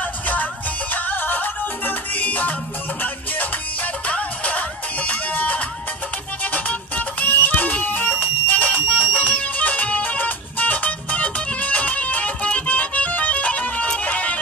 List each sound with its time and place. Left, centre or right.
0.0 s music: left